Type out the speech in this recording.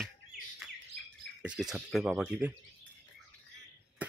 इसके छत पे बाबा की पे।